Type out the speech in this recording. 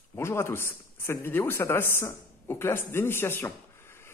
Bonjour à tous, cette vidéo s'adresse aux classes d'initiation.